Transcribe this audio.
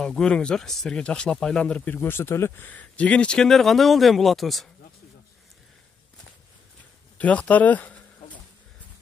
Көрүңүздөр, сиздерге жакшылап айландырып бир көрсөтөлү. Жеген ичкендери кандай болду эми бул атыбыз? Туяктары.